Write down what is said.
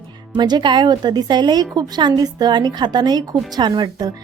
म्हणजे काय होतं, दिसायलाही खूप छान दिसतं आणि खातानाही खूप छान वाटतं.